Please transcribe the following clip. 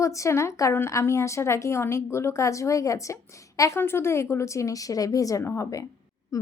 হচ্ছে না, কারণ আমি আসার আগেই অনেকগুলো কাজ হয়ে গেছে। এখন শুধু এগুলো চিনির শিরায় ভেজানো হবে।